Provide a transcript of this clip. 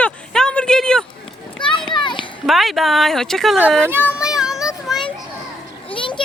Yağmur geliyor. Bay bay. Bay bay. Hoşçakalın. Abone olmayı unutmayın. Linki.